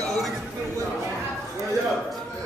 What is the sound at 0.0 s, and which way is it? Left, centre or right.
Chatter, centre.